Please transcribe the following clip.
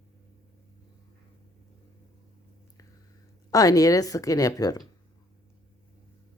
Aynı yere sık iğne yapıyorum.